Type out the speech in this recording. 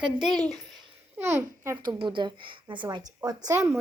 Ну, як то буде називати? Оце.